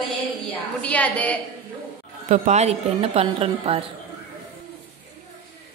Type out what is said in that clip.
முடியாது. இப்போ பாரு, இப்போ என்ன பண்ணுறேன்னு பாரு.